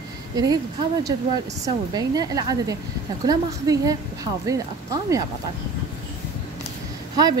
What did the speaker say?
يريد بهذا الجدول تسوي بين العددين، إحنا كلها ماخذيها وحافظين الأرقام يا بطل. هاي.